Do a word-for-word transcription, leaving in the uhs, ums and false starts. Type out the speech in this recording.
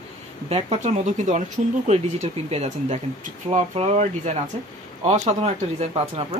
Back পার্টটার মধ্যেও কিন্তু অনেক সুন্দর করে ডিজিটাল প্রিন্ট পেয়ে যাচ্ছেন। দেখেন ফ্লাওয়ার ডিজাইন আছে, অসাধারণ একটা ডিজাইন পাচ্ছেন আপনারা।